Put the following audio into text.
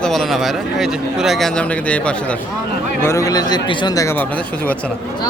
বলে না ভাইরা। এই যে পুরো গ্যাঞ্জামটা কিন্তু এই পাশে দর্শক, গরুগুলির যে পিছন দেখাবো আপনাদের সুযোগ হচ্ছে না।